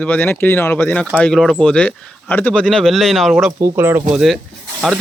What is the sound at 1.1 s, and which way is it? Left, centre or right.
Speech, centre.